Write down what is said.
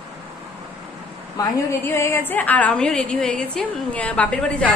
মাহিও ready হয়ে গেছে আর আমিও রেডি হয়ে গেছি বাপের বাড়ি যাওয়ার।